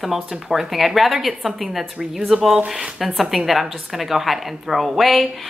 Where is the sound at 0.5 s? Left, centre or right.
Centre.